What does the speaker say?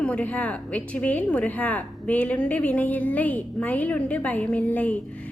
முருகா, வெற்றிவேல் முருகா. வேலுண்டு வினையில்லை, மயிலுண்டு பயமில்லை.